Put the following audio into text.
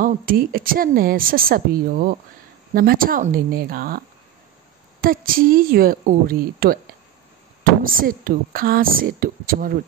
ဒီအချက်နဲ့ဆက်ဆက်ပြီးတော့ နံပါတ်6အနေနဲ့က သက်ကြီးရွယ်အိုတွေအတွက် ဒူးဆစ်တို့ခါးဆစ်တို့ ကျမတို့